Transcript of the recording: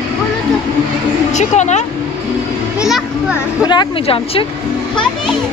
Bunu tut. Çık ona. Bırakma. Bırakmayacağım, çık. Hadi.